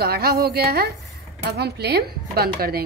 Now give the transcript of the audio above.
गाढ़ा हो गया है। अब हम फ्लेम बंद कर देंगे।